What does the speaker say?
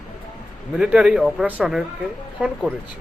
Military অপারেশনকে phone করেছে।